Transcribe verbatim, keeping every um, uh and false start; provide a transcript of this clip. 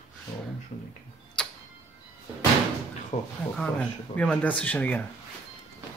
داغون شده که. خب خب باشه. بیا من دستش نگه.